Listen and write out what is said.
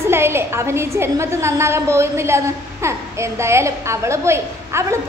മനസ്സിലായില്ലേ അവൻ ഈ ജന്മത്ത് നന്നാകാൻ പോകുന്നില്ലെന്ന്? എന്തായാലും അവള് പോയി. അവള്.